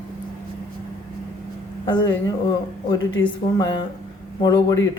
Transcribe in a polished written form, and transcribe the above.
അത് കഴിഞ്ഞ് 1 ടീസ്പൂൺ മുളക് പൊടി ഇട്ട്.